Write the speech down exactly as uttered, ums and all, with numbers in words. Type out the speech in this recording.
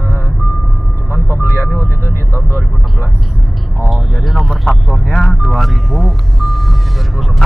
Cuman pembeliannya waktu itu di tahun dua ribu enam belas. Oh, jadi nomor fakturnya dua ribu Masih dua ribu enam belas.